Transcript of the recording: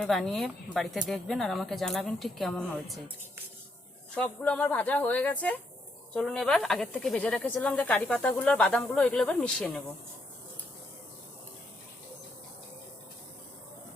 বানিয়ে বাড়িতে দেখবেন আর আমাকে জানাবেন ঠিক কেমন হয়েছে। সবগুলো আমার ভাজা হয়ে গেছে। চলুন এবার আগের থেকে ভেজে রেখেছিলাম যে কারি পাতাগুলো আর বাদামগুলো, এগুলো এবার মিশিয়ে নেব।